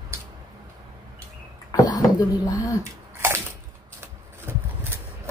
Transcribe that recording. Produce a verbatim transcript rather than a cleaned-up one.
Alhamdulillah.